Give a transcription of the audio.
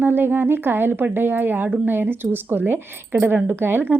కానీ కాయలు పడ్డాయా యాడున్నాయని చూసుకోలే. ఇక్కడ 2 కాయలు.